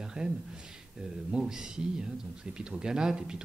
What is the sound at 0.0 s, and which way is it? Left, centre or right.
Speech, centre.